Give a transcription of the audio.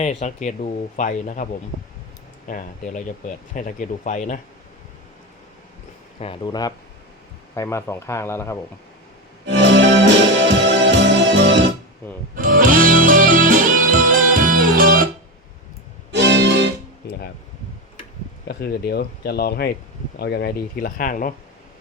ให้สังเกตดูไฟนะครับผม เดี๋ยวเราจะเปิดให้สังเกตดูไฟนะ ดูนะครับ ไฟมาสองข้างแล้วนะครับผม นะครับ ก็คือเดี๋ยวจะลองให้เอายังไงดีทีละข้างเนาะ